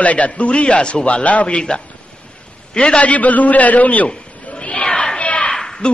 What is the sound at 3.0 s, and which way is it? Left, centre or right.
A man's voice, left.